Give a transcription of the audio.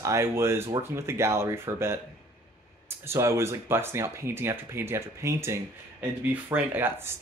I was working with the gallery for a bit, so I was like busting out painting after painting after painting, and to be frank, I got